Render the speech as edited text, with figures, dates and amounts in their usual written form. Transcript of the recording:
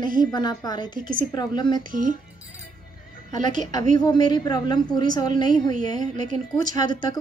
नहीं बना पा रही थी, किसी प्रॉब्लम में थी। हालांकि अभी वो मेरी प्रॉब्लम पूरी सॉल्व नहीं हुई है, लेकिन कुछ हद तक।